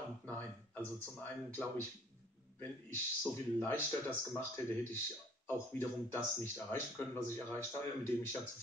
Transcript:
Und nein. Also zum einen glaube ich, wenn ich so viel leichter das gemacht hätte, hätte ich auch wiederum das nicht erreichen können, was ich erreicht habe, mit dem ich ja